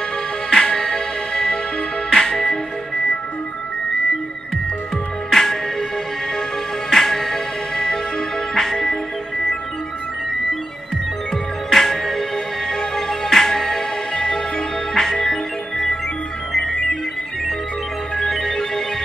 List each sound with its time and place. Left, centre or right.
0.5 s music: centre
5.3 s music: centre
6.9 s music: centre
11.7 s music: centre
18.2 s music: centre